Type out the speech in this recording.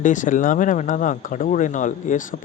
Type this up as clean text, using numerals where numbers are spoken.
எல்லாமே நம்ம என்ன தான் கடவுளுடைய நாள். ஏசப்பா.